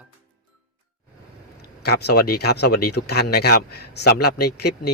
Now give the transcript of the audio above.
ครับสวัสดีครับ สวัสดีทุกท่านนะครับสำหรับในคลิปนี้